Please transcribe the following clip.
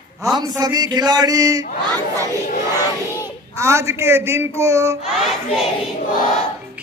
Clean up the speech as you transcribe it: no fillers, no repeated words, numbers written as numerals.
हम सभी खिलाड़ी आज के दिन को।